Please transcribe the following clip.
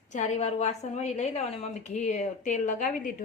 જારીવાળું વાસણ હોય એ લઈ લેવાનું. એમાં મેં ઘી તેલ લગાવી લીધું.